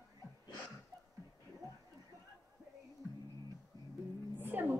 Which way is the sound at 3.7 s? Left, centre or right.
Right.